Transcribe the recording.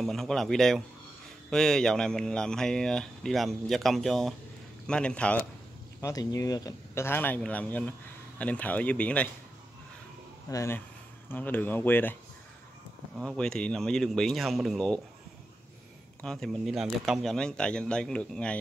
Mình không có làm video. Với dạo này mình làm hay đi làm gia công cho mấy anh em thợ. Đó thì như cái tháng này mình làm cho anh em thợ dưới biển đây. Đây nè, nó có đường ở quê đây. Ở quê thì nằm ở dưới đường biển chứ không có đường lộ. Đó thì mình đi làm gia công cho nó tại đây cũng được ngày.